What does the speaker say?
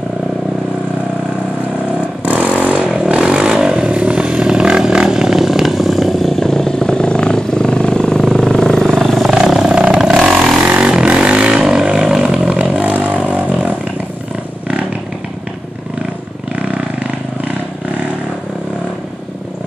(no speech)